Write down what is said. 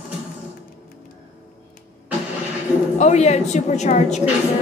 Oh yeah, it's supercharged creeper.